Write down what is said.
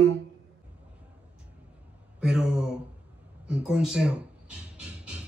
Pero un consejo.